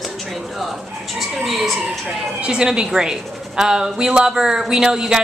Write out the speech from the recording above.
A trained dog, but she's going to be easy to train. She's going to be great. We love her. We know you guys.